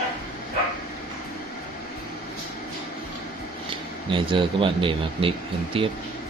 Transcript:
Ngày giờ các bạn để mặc định, ấn tiếp.